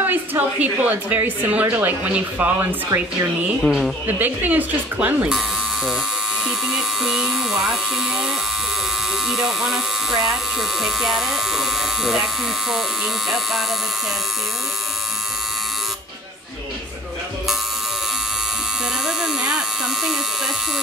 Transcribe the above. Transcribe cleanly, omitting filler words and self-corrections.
Always tell people it's very similar to like when you fall and scrape your knee. The big thing is just cleanliness. Yeah. Keeping it clean, washing it. You don't want to scratch or pick at it, because that can pull ink up out of the tattoo. But other than that, something especially